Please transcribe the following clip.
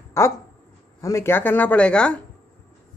अब हमें क्या करना पड़ेगा?